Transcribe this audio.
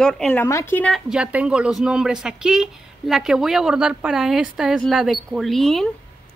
En la máquina ya tengo los nombres aquí. La que voy a bordar para esta es la de Colleen.